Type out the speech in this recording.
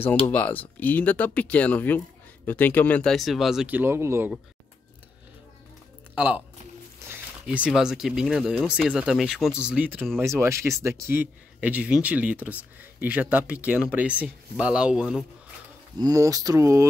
Do vaso. E ainda tá pequeno, viu? Eu tenho que aumentar esse vaso aqui logo logo. Olha lá, ó. Esse vaso aqui é bem grandão. Eu não sei exatamente quantos litros, mas eu acho que esse daqui é de 20 litros. E já tá pequeno para esse balauano monstruoso.